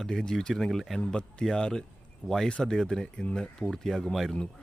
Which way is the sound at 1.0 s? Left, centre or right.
Centre.